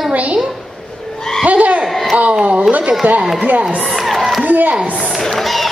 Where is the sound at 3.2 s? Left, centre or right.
Centre.